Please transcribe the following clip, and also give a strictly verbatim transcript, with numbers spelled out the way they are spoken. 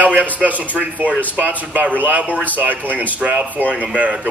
Now we have a special treat for you, sponsored by Reliable Recycling and Stroud Flooring America.